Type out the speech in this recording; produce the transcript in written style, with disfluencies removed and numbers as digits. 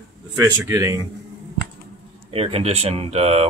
The fish are getting air-conditioned